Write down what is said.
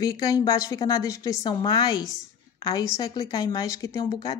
Fica embaixo, fica na descrição mais. Aí só é clicar em mais que tem um bocado.